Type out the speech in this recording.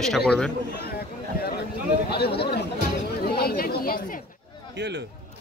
চেষ্টা করবেন। কি হলো?